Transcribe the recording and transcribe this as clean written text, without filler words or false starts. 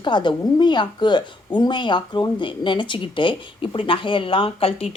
அதை உண்மையாக்குறோன்னு நினச்சிக்கிட்டு இப்படி நகையெல்லாம் கழட்டிட்டு.